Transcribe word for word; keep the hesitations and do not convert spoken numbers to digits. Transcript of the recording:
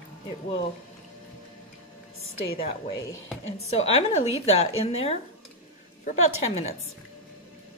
It will stay that way. And so I'm gonna leave that in there for about ten minutes.